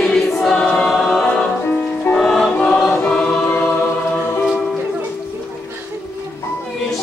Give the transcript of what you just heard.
Пополам.